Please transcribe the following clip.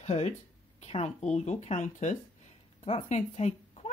Could count all your counters, but that's going to take quite